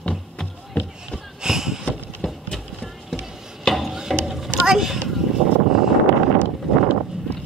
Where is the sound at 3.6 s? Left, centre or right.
Centre.